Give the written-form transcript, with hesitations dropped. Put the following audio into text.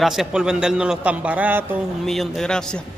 Gracias por vendérnoslos tan baratos, un millón de gracias.